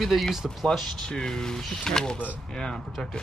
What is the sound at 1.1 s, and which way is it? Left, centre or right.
Speech, centre.